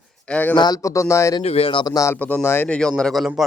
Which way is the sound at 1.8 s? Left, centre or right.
Left.